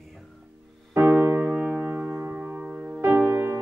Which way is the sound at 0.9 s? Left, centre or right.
Right.